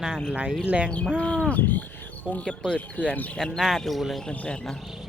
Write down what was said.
น่านไหลแรงมาก คงจะเปิดเขื่อนกันหน้าดูเลยเพื่อนๆเนาะ